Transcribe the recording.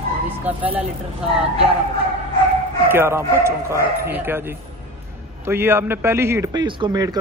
और इसका पहला लीटर था 11 बच्चों। 11 बच्चों का, ठीक है जी। तो ये आपने पहली हीट पे ही इसको मेड।